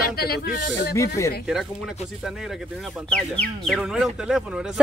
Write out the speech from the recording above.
El beeper. Que era como una cosita negra que tenía una pantalla. Pero no era un teléfono, era.